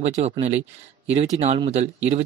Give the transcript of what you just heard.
அதிகபட்ச வெப்பநிலை 24 முதல்.